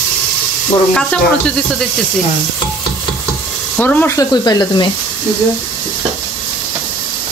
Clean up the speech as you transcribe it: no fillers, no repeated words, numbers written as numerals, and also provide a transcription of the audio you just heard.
গরম কাঁচা মরিচ দিছো দেখতেছি। গরম মশলা কই পাইলা তুমি?